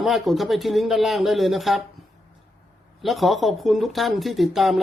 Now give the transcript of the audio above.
มารถกดเข้าไปที่ลิงก์ด้านล่างได้เลยนะครับ และขอขอบคุณทุกท่านที่ติดตาม